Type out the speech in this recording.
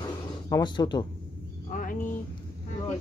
How much total? อ๋ออันนี้